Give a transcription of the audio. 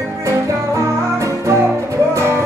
(no speech)